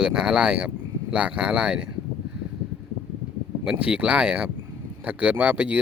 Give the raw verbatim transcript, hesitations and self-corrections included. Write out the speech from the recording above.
ปิดหาลายครับ ลากหาลายเนี่ย เหมือนฉีกลายอะครับ ถ้าเกิดว่าไปยืน